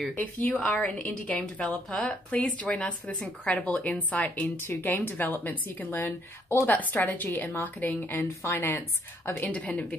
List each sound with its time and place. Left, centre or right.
0.1 s speech: left
1.9 s speech: centre
4.6 s a woman's voice: left
9.5 s speech: left